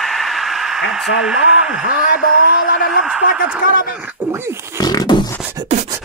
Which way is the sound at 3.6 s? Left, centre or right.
Left.